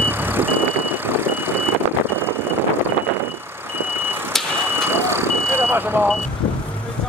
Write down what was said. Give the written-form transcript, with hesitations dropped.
Dat was hem al.